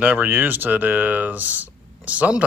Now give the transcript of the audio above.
Never used it is sometimes.